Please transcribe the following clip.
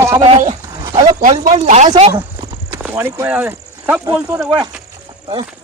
અરે, પાણી પાણી લાયા છો? પાણી કોઈ આવે સબ બોલતો ને ઓય.